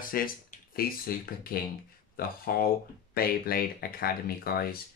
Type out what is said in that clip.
Versus the Super King, the whole Beyblade Academy, guys.